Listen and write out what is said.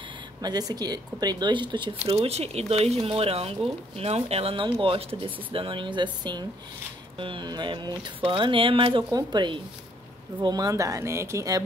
Mas esse aqui, comprei dois de tutti-frutti e dois de morango. Não, ela não gosta desses danoninhos assim. Não é muito fã, né? Mas eu comprei. Vou mandar, né? É.